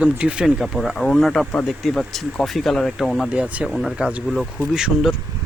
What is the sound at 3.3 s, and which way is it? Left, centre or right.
Speech, centre.